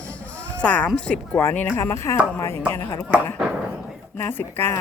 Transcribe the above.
30กว่านี่นะคะ มาค่าลงมาอย่างเงี้ยนะคะ ลูกค้านะ หน้า19